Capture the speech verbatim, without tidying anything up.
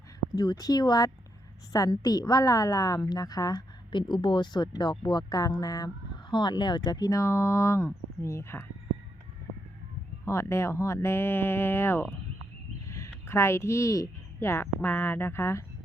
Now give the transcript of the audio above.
อยู่ที่วัด สันติวรารามนะคะ เป็นอุโบสถดอกบัวกลางน้ำฮอดแล้วจ้ะพี่น้อง นี่ค่ะ ฮอดแล้วฮอดแล้ว ใครที่อยากมานะคะ